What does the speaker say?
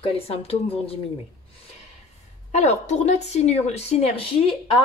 Cas, les symptômes vont diminuer. Alors, pour notre synergie à